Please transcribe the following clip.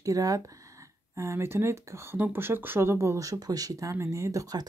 Гирад. Метавонед, хунук бошад, кушода болошу пӯшида, яъне дуқат.